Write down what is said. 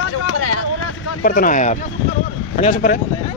ऊपर तो ना है यार, बढ़िया सुपर है।